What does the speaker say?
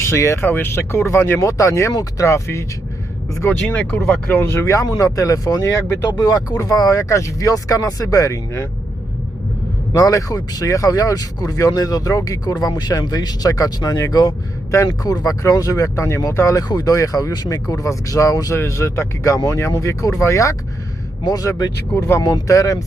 Przyjechał jeszcze, kurwa, niemota nie mógł trafić. Z godzinę, kurwa, krążył, ja mu na telefonie, jakby to była, kurwa, jakaś wioska na Syberii, nie? No ale chuj, przyjechał, ja już wkurwiony do drogi, kurwa, musiałem wyjść, czekać na niego. Ten, kurwa, krążył jak ta niemota, ale chuj, dojechał, już mnie, kurwa, zgrzał, że taki gamoń. Ja mówię, kurwa, jak może być, kurwa, monterem?